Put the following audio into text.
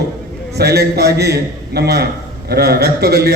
Silent ಆಗಿ ನಮ್ಮ ರಕ್ತದಲ್ಲಿ.